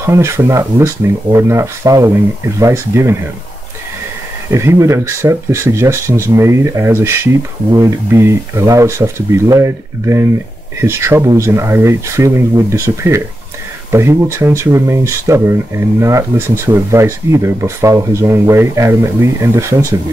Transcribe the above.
Punished for not listening or not following advice given him. If he would accept the suggestions made as a sheep would be allow itself to be led, then his troubles and irate feelings would disappear. But he will tend to remain stubborn and not listen to advice either, but follow his own way adamantly and defensively.